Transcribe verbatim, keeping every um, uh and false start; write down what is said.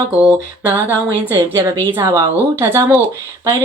ကိုကိုးသောင်းဝန်းကျင်ပြန်မပေးကြပါဘူး။ဒါကြောင့်မို့ဘိုင်